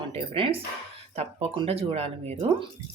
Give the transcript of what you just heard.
ఉంటాయి ఫ్రెండ్స్, తప్పకుండా చూడాలి మీరు.